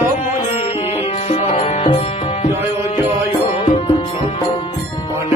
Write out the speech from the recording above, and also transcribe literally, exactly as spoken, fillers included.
মনীশ্বর, জয় জয় প্রভু।